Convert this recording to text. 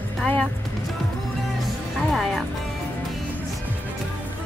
Aya. Aya, Aya.